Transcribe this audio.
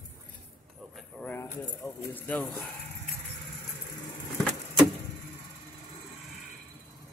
Go back around here to open this door.